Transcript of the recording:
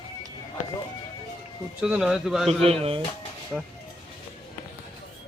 খুচরো তো নয়, তুই। খুচরো নয়।